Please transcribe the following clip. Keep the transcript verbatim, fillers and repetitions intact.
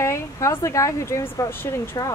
How's the guy who dreams about shooting trout?